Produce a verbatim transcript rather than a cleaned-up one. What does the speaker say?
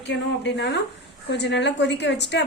வைக்கணும் அப்படின்னாலும் கொஞ்சம் நல்லா கொதிக்க வச்சுட்டு.